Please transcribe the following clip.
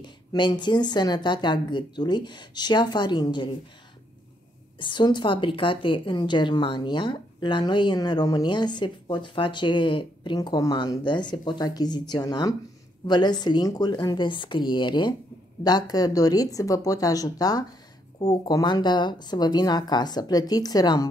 Mențin sănătatea gâtului și a faringelui. Sunt fabricate în Germania, la noi în România se pot face prin comandă, se pot achiziționa. Vă lăs linkul în descriere. Dacă doriți, vă pot ajuta cu comanda să vă vină acasă. Plătiți.